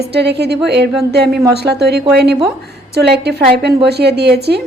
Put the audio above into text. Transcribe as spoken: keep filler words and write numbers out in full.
রেখে দিব। এর মধ্যে আমি মশলা তৈরি করে নিব। চুলা একটি ফ্রাই প্যান বসিয়ে দিয়েছি।